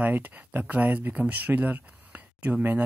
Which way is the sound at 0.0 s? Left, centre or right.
Right.